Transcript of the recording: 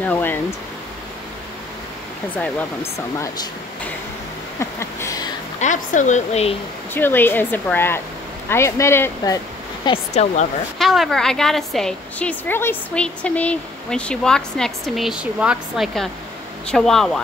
No end, because I love them so much. Absolutely, Julie is a brat. I admit it, but I still love her. However, I gotta say, she's really sweet to me. When she walks next to me, she walks like a chihuahua.